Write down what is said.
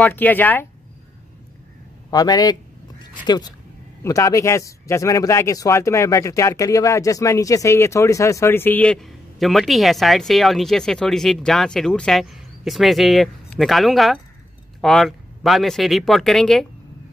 किया जाए। और मैंने इसके मुताबिक है, जैसे मैंने बताया कि सॉइल तो मैं बैटर तैयार कर लिया हुआ है। जस्ट मैं नीचे से ये थोड़ी सी ये जो मट्टी है साइड से और नीचे से थोड़ी सी जहाँ से रूट्स हैं इसमें से ये निकालूंगा और बाद में इसे रिपोर्ट करेंगे।